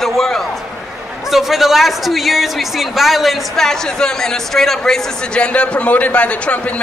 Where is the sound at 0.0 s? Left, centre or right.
Centre.